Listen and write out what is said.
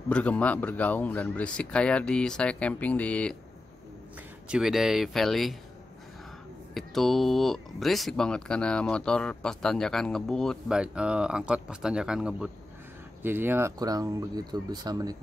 Bergema, bergaung dan berisik kayak di saya camping di Ciwidey Valley itu berisik banget karena motor pas tanjakan ngebut, angkot pas tanjakan ngebut, jadinya kurang begitu bisa menikmati.